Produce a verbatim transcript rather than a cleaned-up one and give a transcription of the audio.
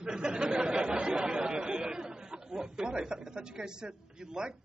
What? What? I thought I thought you guys said you liked.